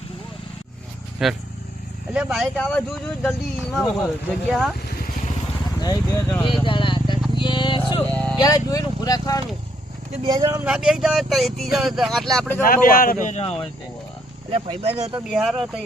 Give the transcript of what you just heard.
હેડ. એટલે બાઈક આવે, જો જો જલ્દી, એમાં જગ્યા હા. નહીં, બે જણા. બે જણા હતા. તું એ શું પેલા જોઈને ઊભું રાખવાનું. તે બે જણા ના બેસી જાય તો એ ત્રીજા આટલે આપણે તો બહુ ના, બે આખું બે જણા હોય તે. એટલે ભાઈબંધ હતો બિહાર હતો.